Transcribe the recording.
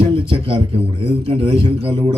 ఇచ్చే కార్యక్రమం కూడా, ఎందుకంటే రేషన్ కార్డులు కూడా.